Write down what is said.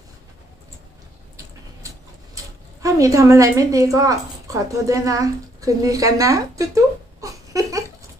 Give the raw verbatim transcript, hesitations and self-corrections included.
ถ้ามีทำอะไรไม่ดีก็ขอโทษด้วยนะ คืนดีกันนะ จุ๊จุ๊